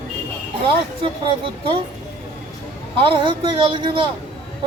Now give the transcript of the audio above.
రాష్ట్ర ప్రభుత్వం అర్హత కలిగిన.